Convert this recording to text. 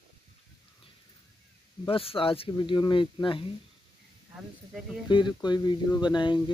बस आज के वीडियो में इतना ही, हम सोचलिए। फिर कोई वीडियो बनाएंगे।